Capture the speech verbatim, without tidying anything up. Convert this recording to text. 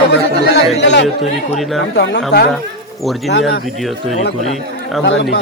আমরা কোনো fake video তৈরি করি না, আমরা অরিজিনাল ভিডিও তৈরি করি। আমরা।